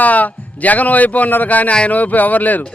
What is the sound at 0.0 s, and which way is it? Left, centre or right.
A man's voice, left.